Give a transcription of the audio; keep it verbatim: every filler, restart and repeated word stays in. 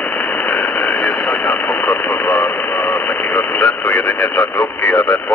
Jest taka po prostu dla, dla takiego sprzętu, jedynie żaglówki, ewentualnie.